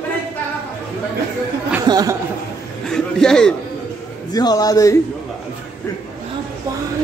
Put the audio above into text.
E aí? Desenrolado aí? Rapaz.